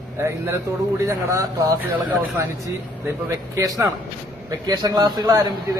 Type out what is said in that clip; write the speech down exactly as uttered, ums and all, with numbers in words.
ഏഹ് ഇന്നലത്തോടു കൂടി ഞങ്ങളുടെ ക്ലാസ്സുകളൊക്കെ അവസാനിച്ച് ദേ ഇപ്പൊ വെക്കേഷനാണ്. വെക്കേഷൻ ക്ലാസ്സുകൾ ആരംഭിച്ചത്.